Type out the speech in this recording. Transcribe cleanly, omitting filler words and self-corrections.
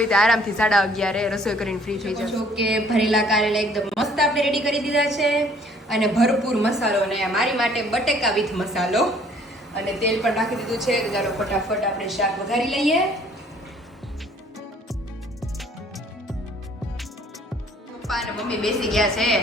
રીતે આરામથી 11:30 રસોઈ કરીને ફ્રી થઈ જશો. કે ભરેલા કારેલા એકદમ મસ્ત આપણે રેડી કરી દીધા છે અને ભરપૂર મસાલો અને મારી માટે બટેકા વિથ મસાલો અને તેલ પણ રાખી દીધું છે. તો ચાલો ફટાફટ આપણે શાક વઘારી લઈએ. પપ્પા અને મમ્મી બેસી ગયા છે.